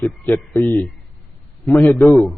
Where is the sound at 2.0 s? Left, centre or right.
Centre.